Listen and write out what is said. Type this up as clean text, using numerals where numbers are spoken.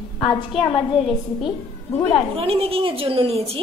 আজকে আমাদের recipe ভুরানি। ভুরানি making এর জন্য নিয়েছি।